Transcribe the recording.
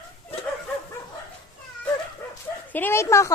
Siri, wait mo ako.